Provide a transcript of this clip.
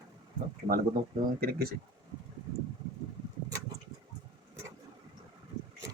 No, lumalagot ng tinik, guys, eh.